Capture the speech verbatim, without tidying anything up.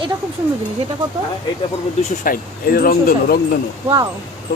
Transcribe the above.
এটা খুব সুন্দর জিনিস, এটা কত? হ্যাঁ, এটা পড়বে দুশো ষাট। এই যে রংধনু, রংধনু। ওয়াও।